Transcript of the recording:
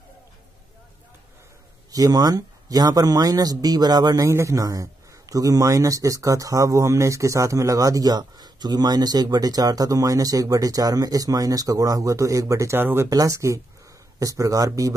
ये मान यहाँ पर माइनस बी बराबर नहीं लिखना है, क्योंकि माइनस इसका था वो हमने इसके साथ में लगा दिया, क्योंकि माइनस 1/4 था तो माइनस 1/4 में इस माइनस का गुणा हुआ तो 1/4 हो गए प्लस के। इस प्रकार बी।